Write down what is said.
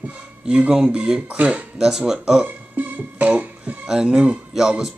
You gon' be a crip, that's what up, folk. I knew y'all was.